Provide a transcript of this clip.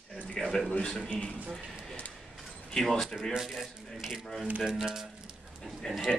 Tended to get a bit loose, and he lost the rear, I guess, and came round and hit.